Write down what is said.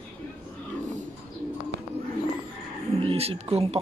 Isip ko ang.